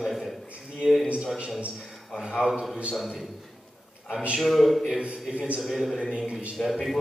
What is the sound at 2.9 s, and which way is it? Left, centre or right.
Speech, centre.